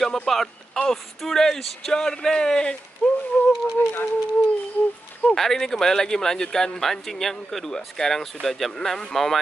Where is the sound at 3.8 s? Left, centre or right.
Left.